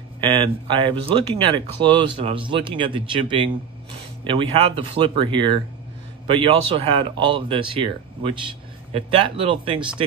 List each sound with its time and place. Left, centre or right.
0.2 s speech: right